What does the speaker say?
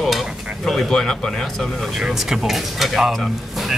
Probably blown up by now, so I'm not really sure. It's Cabal. Okay,